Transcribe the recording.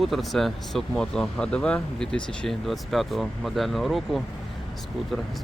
Скутер — це Sokmoto ADV 2025 модельного року. Скутер з